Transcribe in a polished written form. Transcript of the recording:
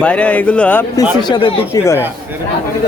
বাইরে এগুলো পিস হিসাবে বিক্রি করে।